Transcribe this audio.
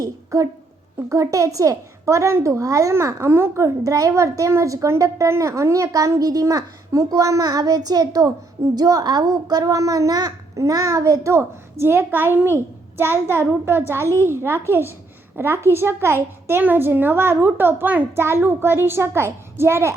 ઘટે છે, પરંતુ હાલમાં અમુક ડ્રાઈવર તેમજ કંડક્ટરને અન્ય કામગીરીમાં મૂકવામાં આવે છે, તો જો આવું કરવામાં ના આવે તો જે કાયમી ચાલતા રૂટો ચાલુ રાખી શકાય તેમજ નવા રૂટો પણ ચાલુ કરી શકાય. જ્યારે.